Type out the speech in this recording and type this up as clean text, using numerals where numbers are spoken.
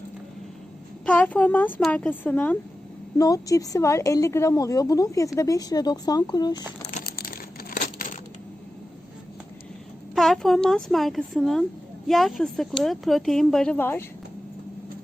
Performans markasının nohut cipsi var. 50 gram oluyor. Bunun fiyatı da 5 lira 90 kuruş. Performans markasının yer fıstıklı protein barı var.